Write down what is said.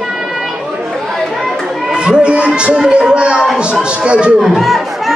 3 2-minute rounds scheduled.